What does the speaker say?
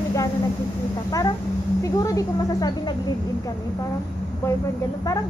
Gaano nagkikita. Parang, siguro di ko masasabi nag-live-in kami. Parang boyfriend, ganun. Parang